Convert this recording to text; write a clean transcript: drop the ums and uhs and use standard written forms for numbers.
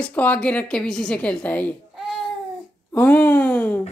इसको आगे रख के भी इसी से खेलता है ये।